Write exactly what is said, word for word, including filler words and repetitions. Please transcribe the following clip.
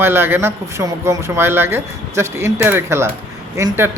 লাগে না, খুব কম সময় লাগে, জাস্ট ইন্টারের খেলা, ইন্টার।